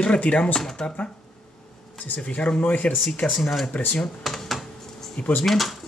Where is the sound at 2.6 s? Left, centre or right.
Left.